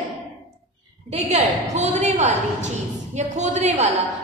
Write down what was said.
Digger खोदने वाली चीज या खोदने वाला।